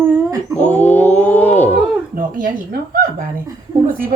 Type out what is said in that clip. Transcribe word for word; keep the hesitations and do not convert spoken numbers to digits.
โอ้ ดอกอีหยังอีกเนาะบาดนี้ผู้ฤาษี